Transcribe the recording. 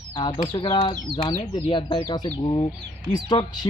দর্শকেরা জানে যে রিয়াদ ভাইয়ের কাছে গরু স্টক।